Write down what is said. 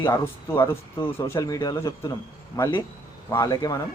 అరుస్తూ అరుస్తూ సోషల్ మీడియాలో చెప్తున్నాం. మళ్ళీ వాళ్ళకే మనం.